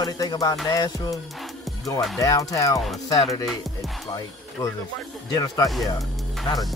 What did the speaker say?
Anything about Nashville? Going downtown on a Saturday, it's like, what was it? Dinner start? Yeah, not a.